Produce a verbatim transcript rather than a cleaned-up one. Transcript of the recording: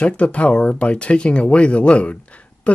Check the power by taking away the load, but